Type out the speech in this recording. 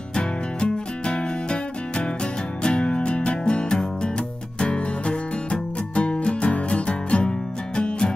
(no speech)